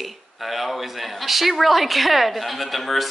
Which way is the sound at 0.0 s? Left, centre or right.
Centre.